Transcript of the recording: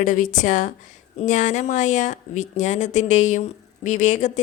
പുറപ്പെടുവിച്ച ജ്ഞാനമായ വിജ്ഞാനത്തിന്റെയും വിവേകത്തിന്റെയും.